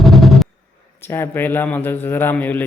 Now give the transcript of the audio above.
चाय प्यायला आम्हाला जायचं राम.